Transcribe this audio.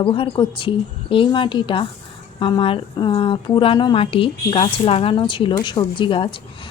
ব্যবহার করছি এই মাটিটা আমার পুরানো মাটি, গাছ লাগানো ছিল সবজি গাছ।